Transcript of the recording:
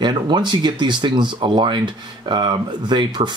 And once you get these things aligned, they